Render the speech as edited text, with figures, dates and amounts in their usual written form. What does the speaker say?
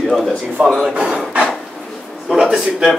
Andrezinho falando aqui. Durante esse tempo.